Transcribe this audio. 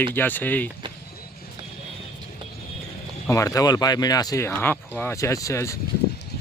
આવી ગયા છે. અમારા ધવલભાઈ મીણા છે. હાફ છે.